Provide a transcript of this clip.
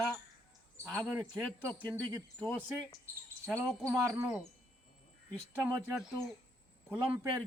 ఆమెను చేత్తో కిందికి తోసి సెల్వకుమార్ను ఇష్టం వచ్చినట్టు కులం పేరు.